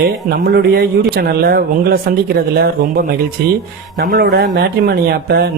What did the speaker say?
நம்மளுடைய யூடியூப் சேனலில் உங்களை சந்திக்கிறதுல ரொம்ப மகிழ்ச்சி. நம்மளோட மேட்ரிமோனி ஆப்பை.